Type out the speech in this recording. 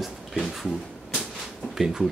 Painful, painful.